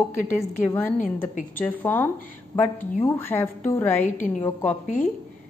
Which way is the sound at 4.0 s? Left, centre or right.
Left.